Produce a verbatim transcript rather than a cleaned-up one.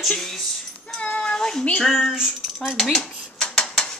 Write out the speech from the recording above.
Cheese. No, I like meat. Cheese. I like meat.